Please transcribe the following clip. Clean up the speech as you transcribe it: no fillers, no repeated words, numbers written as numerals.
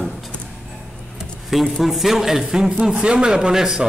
Fin función, el fin función me lo pone solo.